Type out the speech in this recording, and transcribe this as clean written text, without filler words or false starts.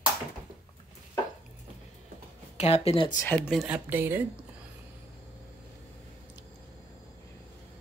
Cabinets had been updated.